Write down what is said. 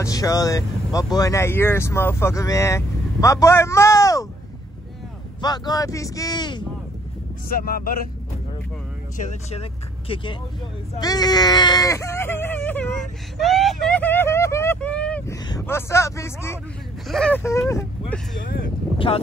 Trolling. My boy in that Urus motherfucker, man. My boy Mo! Fuck going, Peaski. What's up, my brother? Chilling, chilling, kicking. What's up, Peaski?